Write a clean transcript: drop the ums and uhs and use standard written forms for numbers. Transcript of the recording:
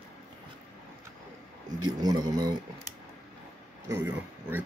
Get one of them out. There we go, right.